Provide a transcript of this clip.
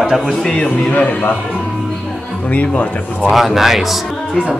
จากุซซี่ตรงนี้ด้วยเห็นปะตรงนี้บ่อจากุซซี่ ว้าว nice. ที่สำ